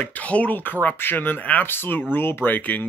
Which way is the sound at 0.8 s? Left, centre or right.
Left.